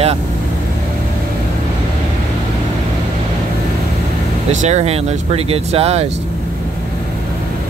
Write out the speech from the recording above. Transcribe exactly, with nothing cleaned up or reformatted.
Yeah. This air handler's pretty good sized.